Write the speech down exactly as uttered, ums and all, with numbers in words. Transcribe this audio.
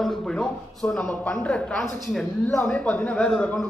அக்கௌண்ட்டுக்கு போயிடும். ஸோ நம்ம பண்ணுற டிரான்சாக்ஷன் எல்லாமே பார்த்தீங்கன்னா வேற ஒரு அக்கௌண்ட்.